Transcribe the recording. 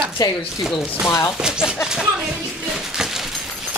Taylor's cute little smile. Come on, Taylor, you can do it.